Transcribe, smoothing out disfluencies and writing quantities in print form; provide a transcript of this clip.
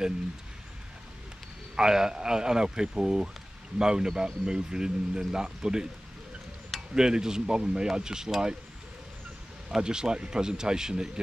And I know people moan about the moving and that, but it really doesn't bother me. I just like the presentation it